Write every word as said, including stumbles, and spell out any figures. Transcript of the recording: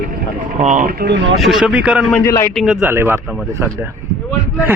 हा, सुशोभीकरण म्हणजे लाइटिंगच झालंय भारतामध्ये सध्या.